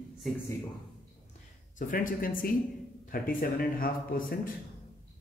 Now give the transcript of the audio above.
60. So friends, you can see 37.5%.